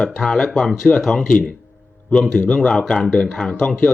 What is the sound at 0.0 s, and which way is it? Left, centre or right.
Speech, centre.